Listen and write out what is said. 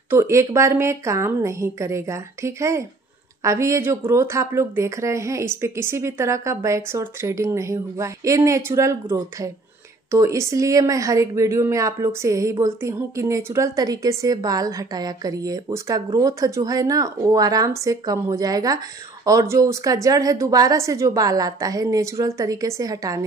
तो एक बार में काम नहीं करेगा, ठीक है। अभी ये जो ग्रोथ आप लोग देख रहे हैं इस पे किसी भी तरह का वैक्स और थ्रेडिंग नहीं हुआ है, ये नेचुरल ग्रोथ है। तो इसलिए मैं हर एक वीडियो में आप लोग से यही बोलती हूँ कि नेचुरल तरीके से बाल हटाया करिए, उसका ग्रोथ जो है ना वो आराम से कम हो जाएगा और जो उसका जड़ है दोबारा से जो बाल आता है नेचुरल तरीके से हटाने।